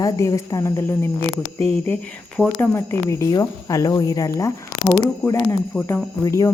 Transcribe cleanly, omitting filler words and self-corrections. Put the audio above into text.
ದೇವಸ್ಥಾನದಲ್ಲೂ ನಿಮಗೆ ಗೊತ್ತೇ ಇದೆ, ಫೋಟೋ ಮತ್ತು ವಿಡಿಯೋ ಅಲೋ ಇರಲ್ಲ. ಅವರು ಕೂಡ ನನ್ನ ಫೋಟೋ ವಿಡಿಯೋ.